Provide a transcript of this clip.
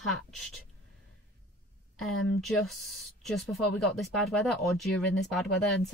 Hatched just before we got this bad weather, or during this bad weather, and